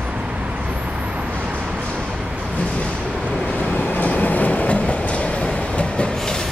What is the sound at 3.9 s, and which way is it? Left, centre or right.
Train, left.